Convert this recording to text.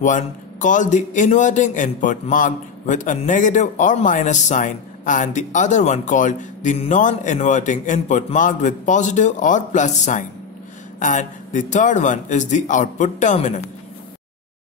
One called the inverting input marked with a negative or minus sign, and the other one called the non-inverting input marked with positive or plus sign. And the third one is the output terminal.